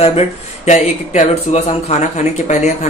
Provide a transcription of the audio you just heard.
Tablet या एक एक टैबलेट सुबह शाम खाना खाने के पहले या खाना।